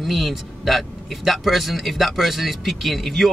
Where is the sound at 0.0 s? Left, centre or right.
Centre.